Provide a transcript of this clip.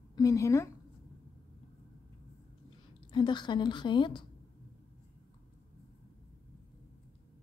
من هنا هدخل الخيط.